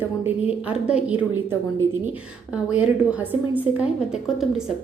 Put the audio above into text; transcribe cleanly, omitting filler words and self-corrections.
ತೊಗೊಂಡಿದ್ದೀನಿ, ಅರ್ಧ ಈರುಳ್ಳಿ ತೊಗೊಂಡಿದ್ದೀನಿ, 2 ಹಸಿಮೆಣಸಿಕಾಯಿ ಮತ್ತು ಕೊತ್ತಂಬರಿ ಸೊಪ್ಪು.